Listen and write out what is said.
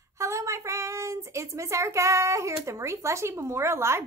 Hello, my friends. It's Miss Erica here at the Marie Flesche Memorial Library.